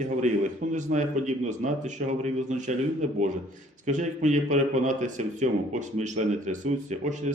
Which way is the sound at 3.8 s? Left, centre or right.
Right.